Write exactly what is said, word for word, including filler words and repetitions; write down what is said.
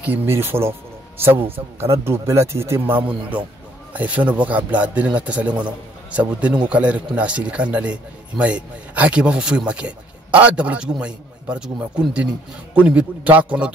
K'i miiri fɔlɔ, sabu kana don bɛɛ la ten i tɛ maa minnu dɔn. A ye fɛn dɔ bɔ k'a bila a dennin ka tasalen kɔnɔ, sabu dennin ko k'ale yɛrɛ tɛna seli k'a nalen. I m'a ye, a k'i b'a fɔ foyi ma kɛ. Aa, dabalijugu man ɲi, baarajugu man ɲi. Ko nin dennin ko nin bɛ to a kɔnɔ.